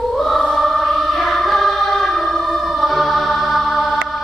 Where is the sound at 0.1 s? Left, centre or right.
Centre.